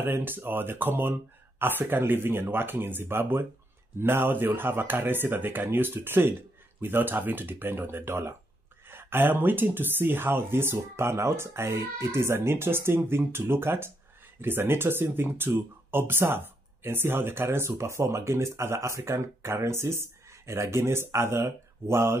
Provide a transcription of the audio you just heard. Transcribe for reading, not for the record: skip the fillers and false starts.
Or the common African living and working in Zimbabwe, now they will have a currency that they can use to trade without having to depend on the dollar. I am waiting to see how this will pan out. It is an interesting thing to look at. It is an interesting thing to observe and see how the currency will perform against other African currencies and against other world.